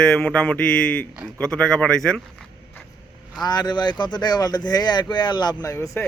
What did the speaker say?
মোটামুটি কত টাকা পাঠাইছেন? আরে ভাই কত টাকা পাঠাইছে হে আর কই আর লাভ নাই, বুঝছে?